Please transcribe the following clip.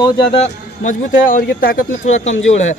बहुत ज़्यादा मजबूत है और ये ताकत में थोड़ा कमज़ोर है।